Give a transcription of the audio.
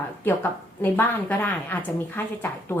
เกี่ยวกับในบ้านก็ได้ อาจจะมีค่าใช้จ่ายตัว